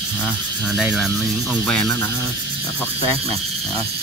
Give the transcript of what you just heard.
Đây là những con ve nó đã thoát xác nè.